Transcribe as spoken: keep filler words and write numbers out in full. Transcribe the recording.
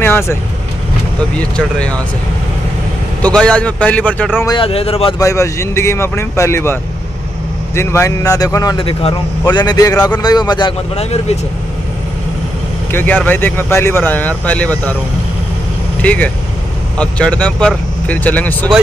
यहाँ से। तो अब ये चढ़ रहे हैं यहाँ से। तो गाइस आज मैं पहली बार चढ़ रहा हूँ भाई आज हैदराबाद बाईपास, जिंदगी में अपनी पहली बार। जिन भाई ने ना देखो ना मैंने दिखा रहा हूँ, और जिन्हें देख रहा हूँ भाई वो मजाक मत बनाए मेरे पीछे, क्योंकि यार भाई देख मैं पहली बार आया हूँ यार, पहले बता रहा हूँ मैं, ठीक है। अब चढ़ते हैं पर फिर चलेंगे सुबह।